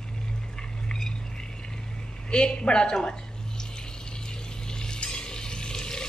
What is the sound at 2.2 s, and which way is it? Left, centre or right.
Speech, left.